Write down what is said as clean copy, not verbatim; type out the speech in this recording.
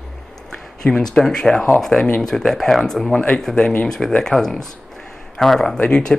Humans don't share half their memes with their parents and 1/8 of their memes with their cousins. However, they do